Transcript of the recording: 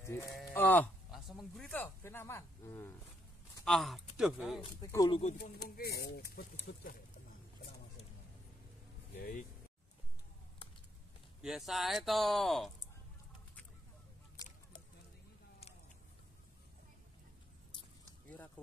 Ah, Langsung mengguri to, ben aman. Aduh, guluku. Ubet-ubet tenang, tenang maksudnya. Ya iki. Biasa ae to. Iki ora.